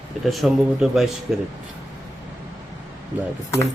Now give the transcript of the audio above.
এটা সম্ভবত 22 ক্যারেট না, এটা 12।